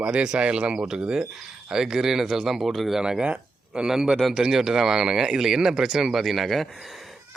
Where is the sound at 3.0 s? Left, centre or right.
Right.